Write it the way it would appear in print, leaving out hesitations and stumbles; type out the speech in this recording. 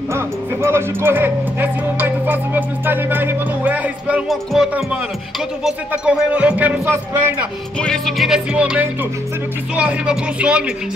Você falou de correr, nesse momento faço meu freestyle, minha rima não erra, espero uma conta, mano. Enquanto você tá correndo, eu quero suas pernas. Por isso que nesse momento, sabe o que sua rima consome.